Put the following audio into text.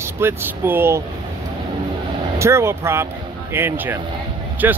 Split spool turboprop engine. Just